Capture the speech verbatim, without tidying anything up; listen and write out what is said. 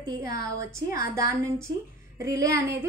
వచ్చి దాని నుంచి రిలే అనేది.